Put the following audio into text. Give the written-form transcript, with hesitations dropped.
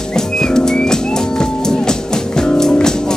(no speech)